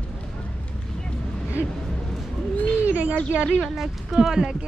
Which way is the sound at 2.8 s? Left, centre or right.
Right.